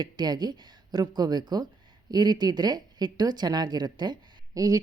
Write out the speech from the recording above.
ಗಟ್ಟಿಯಾಗಿ ರುಬ್ಕೋಬೇಕು. ಈ ರೀತಿ ಇದ್ದರೆ ಹಿಟ್ಟು ಚೆನ್ನಾಗಿರುತ್ತೆ. ಈ ಹಿಟ್ಟು.